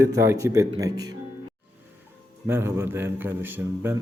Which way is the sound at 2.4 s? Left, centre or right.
Centre.